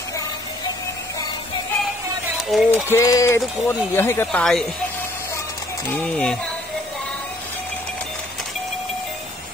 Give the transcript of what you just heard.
โอเคทุกคนเดี๋ยวให้กระต่าย นี่